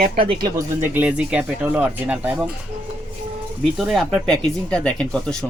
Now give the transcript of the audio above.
ক্যাপটা দেখলে বুঝবেন যে গ্লেজি ক্যাপ, এটা হলো অরিজিনালটা। এবং ভিতরে আপনার প্যাকেজিংটা দেখেন কত সুন্দর।